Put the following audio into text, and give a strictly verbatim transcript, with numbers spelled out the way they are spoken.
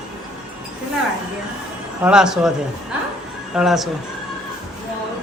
કેટલા વાગ્યા? અઢાસો થયા. હા. અઢાસો.